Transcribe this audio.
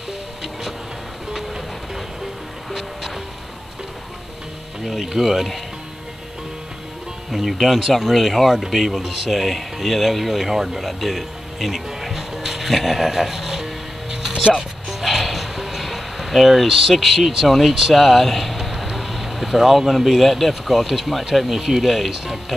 Really good when you've done something really hard to be able to say, yeah, that was really hard, but I did it anyway. So there is 6 sheets on each side. If they're all going to be that difficult, this might take me a few days. I can